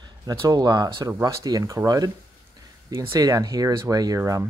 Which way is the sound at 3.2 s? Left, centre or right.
Right.